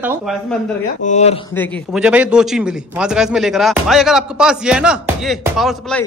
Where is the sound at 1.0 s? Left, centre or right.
Left.